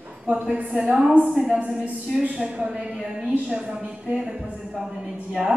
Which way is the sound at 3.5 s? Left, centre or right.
Centre.